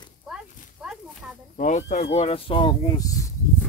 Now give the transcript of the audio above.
Quase, quase moncada, né? Falta agora só alguns.